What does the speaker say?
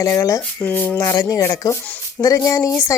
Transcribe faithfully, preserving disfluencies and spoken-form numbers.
ഇലകൾ നിറഞ്ഞു കിടക്കും. അന്നേരം ഞാൻ ഈ.